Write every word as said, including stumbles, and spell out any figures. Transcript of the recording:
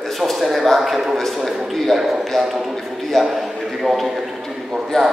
Sosteneva anche il professore Futia, il compianto Turi Futia di Locri che tutti ricordiamo.